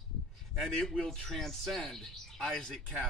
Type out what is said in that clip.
And it will transcend Isaac Kappy.